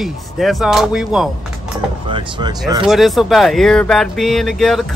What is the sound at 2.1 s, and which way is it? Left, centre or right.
Speech, centre.